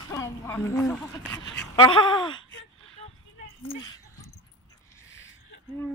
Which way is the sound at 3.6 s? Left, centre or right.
Centre.